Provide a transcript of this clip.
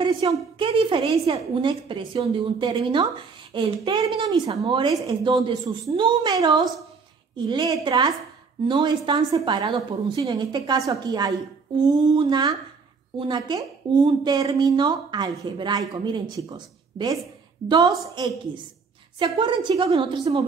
Expresión. ¿Qué diferencia una expresión de un término? El término, mis amores, es donde sus números y letras no están separados por un signo. En este caso aquí hay ¿una qué? Un término algebraico. Miren, chicos, ¿ves? 2x. ¿Se acuerdan, chicos, que nosotros hemos